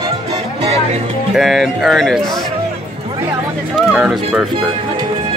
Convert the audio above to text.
And Ernest. Ernest's birthday.